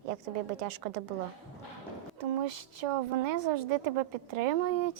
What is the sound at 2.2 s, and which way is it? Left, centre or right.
A woman's voice, right.